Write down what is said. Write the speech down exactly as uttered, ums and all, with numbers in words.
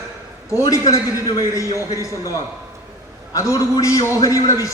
കോടിക്കണക്കിന് രൂപയുടെ ഈ ഓഹരി സ്വന്തമാക്കും. അതോടുകൂടി ഈ ഓഹരിയുടെ.